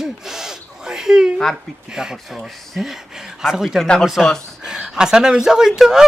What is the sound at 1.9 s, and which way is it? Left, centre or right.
A man's voice, centre.